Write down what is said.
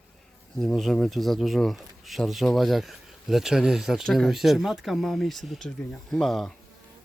Nie możemy tu za dużo szarżować, jak leczenie zaczniemy w Czekaj, czy sierpniu. matka ma miejsce do czerwienia? Ma.